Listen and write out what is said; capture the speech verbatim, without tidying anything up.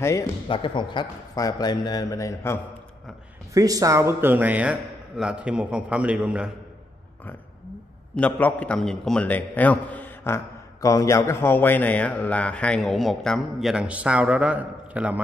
Thấy là cái phòng khách fireplace bên đây này, phải không? À, phía sau bức tường này á là thêm một phòng family room nữa, nó block cái tầm nhìn của mình liền, thấy không? À, còn vào cái hallway này á, là hai ngủ một tắm, và đằng sau đó đó sẽ là.